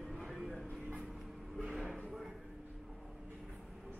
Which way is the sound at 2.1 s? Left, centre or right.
Centre.